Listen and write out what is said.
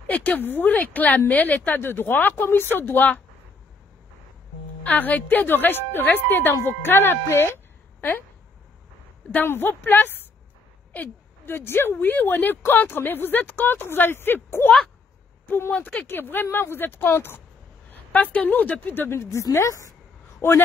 Et que vous réclamez l'état de droit comme il se doit. Arrêtez de rester dans vos canapés, hein, dans vos places, et de dire oui, on est contre, mais vous êtes contre, vous avez fait quoi pour montrer que vraiment vous êtes contre ? Parce que nous, depuis 2019, on a